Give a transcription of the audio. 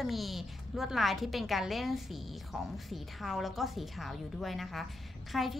มีลวดลายที่เป็นการเล่นสีของสีเทาแล้วก็สีขาวอยู่ด้วยนะคะ ใครที่